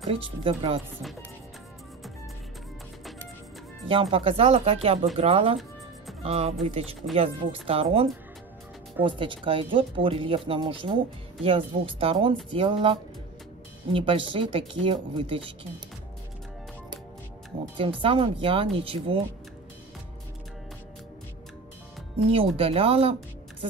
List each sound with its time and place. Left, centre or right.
0.0 s speech: right
3.8 s speech: right
13.9 s speech: right
17.7 s speech: right
22.3 s speech: right